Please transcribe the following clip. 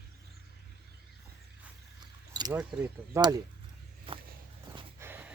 Закрито. Далі.